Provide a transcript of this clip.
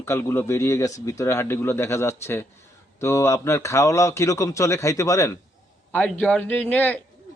কঙ্কালগুলো বেরিয়ে গেছে, ভিতরে হাড্ডিগুলো দেখা যাচ্ছে। তো আপনার খাওয়া দাওয়া কিরকম চলে, খাইতে পারেন? আজ 10 দিনে।